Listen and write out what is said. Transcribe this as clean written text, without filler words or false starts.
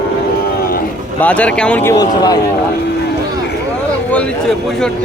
বাজার কেমন কি বলছে ভাই? বলছে 65।